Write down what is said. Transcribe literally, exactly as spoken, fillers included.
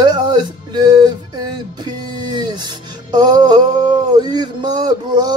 Let us live in peace. Oh, he's my brother.